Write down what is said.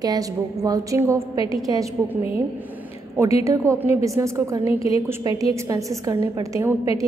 Cash book, vouching of petty cash book में auditor को अपने बिजनेस को करने के लिए कुछ पेटी एक्सपेंसेस करने पड़ते हैं। उन पेटी